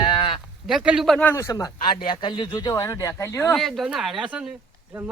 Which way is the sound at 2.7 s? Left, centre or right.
Left.